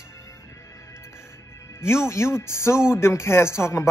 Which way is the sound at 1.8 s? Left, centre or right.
Left.